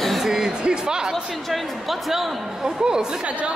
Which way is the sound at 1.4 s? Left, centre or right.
Centre.